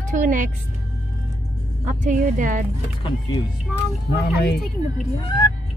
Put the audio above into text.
To next. Up to you, Dad. It's confused. Mom, are you taking the video?